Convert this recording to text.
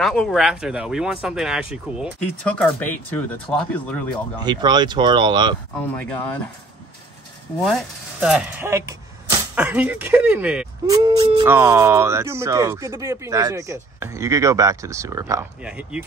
Not what we're after though. We want something actually cool. He took our bait too. The tilapia is literally all gone. He probably tore it all up. Oh my God. What the heck? Are you kidding me? Oh, that's so... Give him a kiss. Give the BFB Nation a kiss. You could go back to the sewer, pal. Yeah, you.